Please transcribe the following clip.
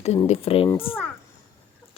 ఉంది ఫ్రెండ్స్.